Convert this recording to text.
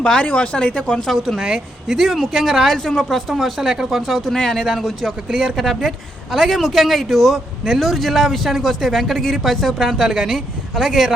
భారీ వర్షాలు అయితే కొనసాగుతున్నాయి. ఇది ముఖ్యంగా రాయలసీమలో ప్రస్తుతం వర్షాలు ఎక్కడ కొనసాగుతున్నాయి అనే దాని గురించి ఒక clear cut update. అలాగే ముఖ్యంగా ఇటు నెల్లూరు జిల్లా విషయానికి వస్తే వెంకటగిరి పరిసర ప్రాంతాలు కానీ, అలాగే.